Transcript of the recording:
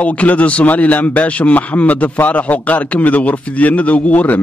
Wakiilada Somaliland Baashe Maxamed Faarax oo qaar ka mida warfidyeennada ugu warramay.